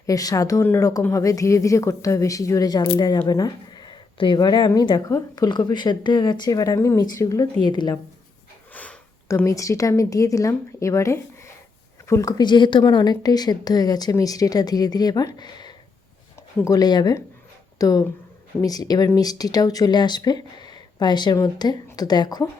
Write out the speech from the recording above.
এর স্বাদও অন্যরকম হবে। ধীরে ধীরে করতে হবে, বেশি জোরে জাল দেওয়া যাবে না। তো এবারে আমি দেখো ফুলকপি সেদ্ধ হয়ে গেছে, এবারে আমি মিছরিগুলো দিয়ে দিলাম। তো মিছরিটা আমি দিয়ে দিলাম। এবারে ফুলকপি যেহেতু আমার অনেকটাই সেদ্ধ হয়ে গেছে, মিছরিটা ধীরে ধীরে এবার গলে যাবে। তো এবার মিষ্টিটাও চলে আসবে পায়েসের মধ্যে। তো দেখো।